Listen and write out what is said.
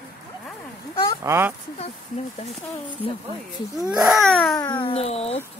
A. No tak. No. No.